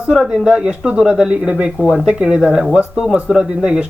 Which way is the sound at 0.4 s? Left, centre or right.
Centre.